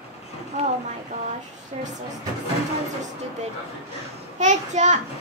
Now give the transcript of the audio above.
Oh my gosh, they're so sometimes they're stupid. Headshot.